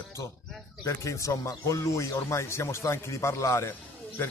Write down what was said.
Perché insomma con lui ormai siamo stanchi di parlare.